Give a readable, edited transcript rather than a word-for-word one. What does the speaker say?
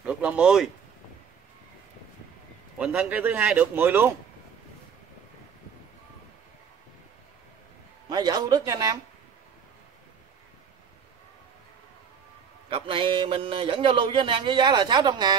Được là 10. Hoành thân cây thứ hai được 10 luôn. Mai dở Thủ Đức nha anh em. Cặp này mình vẫn giao lưu với anh em với giá là 600.000.